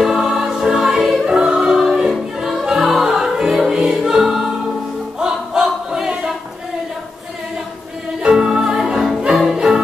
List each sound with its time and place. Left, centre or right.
0.0 s music: centre
1.2 s music: centre
2.0 s music: centre
2.6 s music: centre
5.2 s choir: centre
8.3 s music: centre